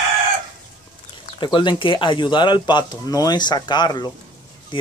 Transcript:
Recuerden que ayudar al pato no es sacarlo.